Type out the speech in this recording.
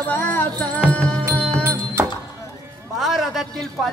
பாரதத்தில்.